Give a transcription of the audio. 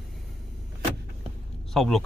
S-au blocat.